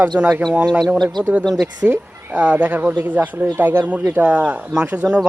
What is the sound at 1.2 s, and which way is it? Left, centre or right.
Speech, right.